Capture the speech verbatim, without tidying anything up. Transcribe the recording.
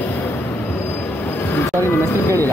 ಸಾರಿ, ನಿಮ್ಮ ಹೆಸರು ಕೇಳಿಲ್ಲ.